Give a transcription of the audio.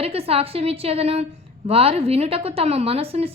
ఎవరికి సాక్ష్యం ఇచ్చేదను? వారు వినుటకు తమ మనస్సును.